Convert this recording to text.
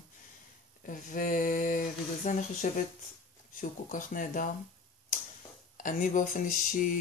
ובגלל זה אני חושבת שהוא כל כך נהדר. אני באופן אישי.